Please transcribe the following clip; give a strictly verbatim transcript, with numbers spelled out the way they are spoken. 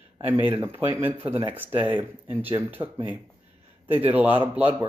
I made an appointment for the next day, and Jim took me. They did a lot of blood work.